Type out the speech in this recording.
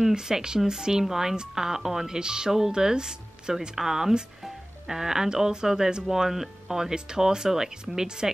Section seam lines are on his shoulders, so his arms, and also there's one on his torso, like his midsection.